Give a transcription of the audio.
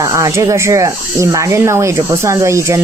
啊，这个是引拔针的位置，不算作一针。